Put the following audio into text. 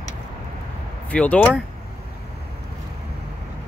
Fuel door.